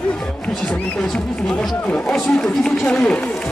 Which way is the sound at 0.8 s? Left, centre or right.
Centre.